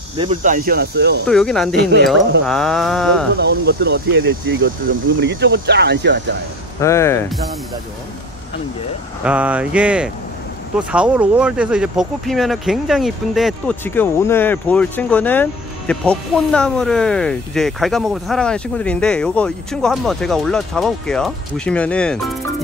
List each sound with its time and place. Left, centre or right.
0.2 s speech: right
1.2 s speech: centre
1.8 s speech: right
2.4 s speech: centre
3.3 s speech: right
6.8 s speech: centre
9.2 s speech: centre